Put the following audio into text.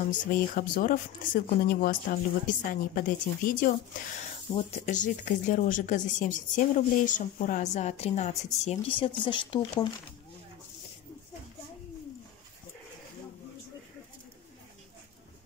Своих обзоров. Ссылку на него оставлю в описании под этим видео. Вот жидкость для розжига за 77 рублей, шампура за 13,70 за штуку.